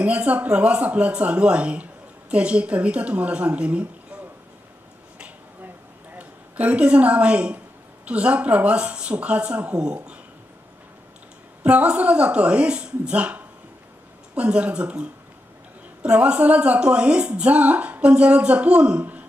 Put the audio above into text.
जगण्याचा प्रवास आपला चालू आहे, त्याची एक कविता तुम्हाला सांगते मी. कवितेचं नाव आहे तुझा प्रवास सुखाचा हो. प्रवासाला जातो आहेस जा, पण जरा जपून. प्रवासाला जातो आहेस जा, पण जरा जपून.